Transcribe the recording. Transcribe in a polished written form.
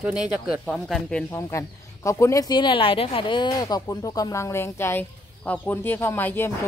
ชุดนี้จะเกิดพร้อมกันเป็นพร้อมกัน ขอบคุณ FC หลายๆด้วยค่ะเด้อขอบคุณทุกกำลังแรงใจ ขอบคุณที่เข้ามาเยี่ยมชม